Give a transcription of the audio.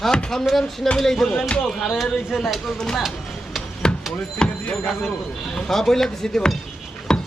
হ্যাঁ, সামনে রান সিনা মিলাই দেবো। হ্যাঁ, বইলা দিছি, দেবো।